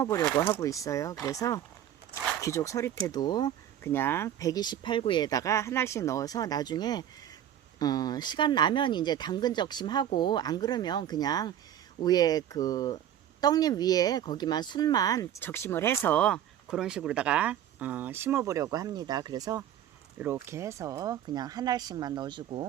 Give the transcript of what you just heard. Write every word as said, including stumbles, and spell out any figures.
보려고 하고 있어요. 그래서 귀족 서리태도 그냥 백이십팔 구에다가 하나씩 넣어서 나중에 어, 시간 나면 이제 당근 적심하고, 안 그러면 그냥 위에 그 떡잎 위에 거기만 순만 적심을 해서 그런 식으로다가 어, 심어 보려고 합니다. 그래서 이렇게 해서 그냥 한 알씩만 넣어주고.